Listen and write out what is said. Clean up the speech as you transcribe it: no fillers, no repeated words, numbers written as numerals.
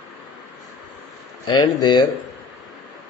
And their